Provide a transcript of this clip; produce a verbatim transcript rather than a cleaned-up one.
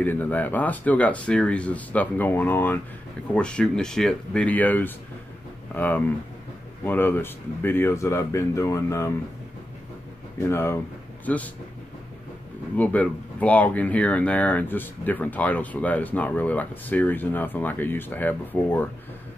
Into that. But I still got series of stuff going on. Of course, shooting the shit videos. Um, what other videos that I've been doing? Um, you know, just a little bit of vlogging here and there, and just different titles for that. It's not really like a series or nothing like I used to have before.